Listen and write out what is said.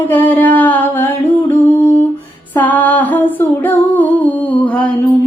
రావణుడు సాహసుడౌ.